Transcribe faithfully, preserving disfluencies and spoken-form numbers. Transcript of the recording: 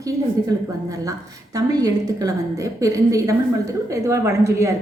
கீழே இதுகளுக்கு வந்துடலாம். தமிழ் எழுத்துக்களை வந்து இந்த தமிழ் எழுத்துக்கள் பொதுவாக வலஞ்சுழியாக.